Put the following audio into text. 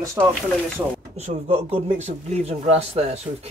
Let's start filling this up. So we've got a good mix of leaves and grass there. So we've